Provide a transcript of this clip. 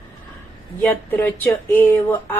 यत्र च एव।